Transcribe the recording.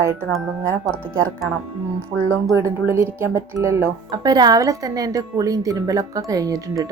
ആയിട്ട് നമ്മളിങ്ങനെ പുറത്തേക്ക് ഇറക്കണം. ഫുള്ളും വീടിന്റെ ഉള്ളിലിരിക്കാൻ പറ്റില്ലല്ലോ. അപ്പോൾ രാവിലെ തന്നെ എന്റെ കുളിയും തിരുമ്പലൊക്കെ കഴിഞ്ഞിട്ടുണ്ട്.